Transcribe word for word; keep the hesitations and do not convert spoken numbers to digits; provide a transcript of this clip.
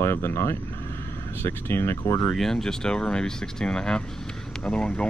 Of the night, sixteen and a quarter again, just over, maybe sixteen and a half. Another one going.